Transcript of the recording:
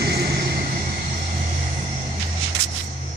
(no speech)